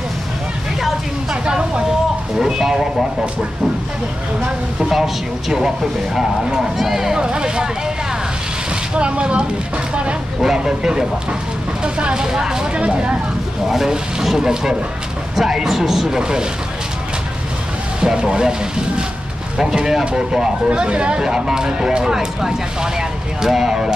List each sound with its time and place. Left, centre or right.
1.3 s vehicle: centre
2.3 s speech: centre
4.7 s speech: centre
6.8 s speech: centre
8.9 s speech: right
13.7 s speech: centre
18.0 s speech: centre